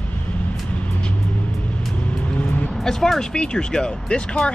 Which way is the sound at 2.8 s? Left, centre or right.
Centre.